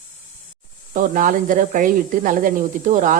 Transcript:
இப்போ ஒரு 4-5 தடவை கழுவிட்டு நல்ல தண்ணி ஊற்றிட்டு ஒரு